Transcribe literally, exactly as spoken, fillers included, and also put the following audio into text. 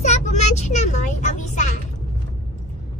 សាប្រហែលឆ្នាំហើយអវិសា?